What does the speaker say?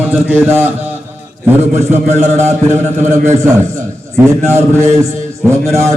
Sponsor ചെയ്ത Cherupushpam Vellarada Thiruvananthapuram versus CNR Brothers Konganad.